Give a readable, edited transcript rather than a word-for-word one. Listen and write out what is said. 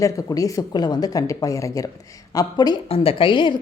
இருக்கக்கூடிய சுக்குல வந்து கண்டிப்பாக இறங்கிடும். அப்படி அந்த கையில்.